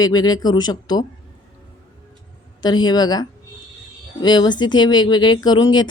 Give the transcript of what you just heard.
वेगवेगळे करू शकतो. तर हे बघा, व्यवस्थित हे वेगवेगळे करून घेतले.